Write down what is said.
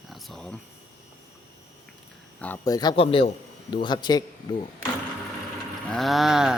สอง เปิดครับความเร็วดูครับเช็คดู